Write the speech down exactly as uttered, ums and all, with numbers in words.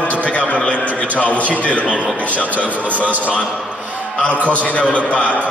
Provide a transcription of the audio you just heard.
To pick up an electric guitar, which he did on Honky Chateau for the first time. And of course he never looked back.